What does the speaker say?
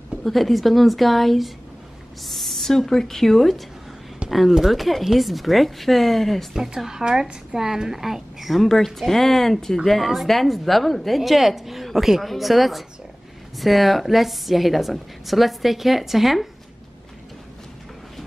Look at these balloons, guys. Super cute. And look at his breakfast. It's a heart, then eggs. Number 10 today. Dan's double digit. Okay, so let's, yeah, he doesn't. So let's take it to him.